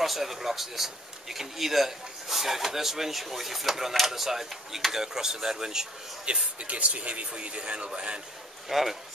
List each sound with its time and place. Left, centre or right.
0.0 s speech: centre
6.2 s speech: right
8.6 s speech: centre